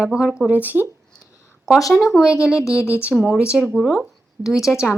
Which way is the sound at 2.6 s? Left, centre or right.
Left.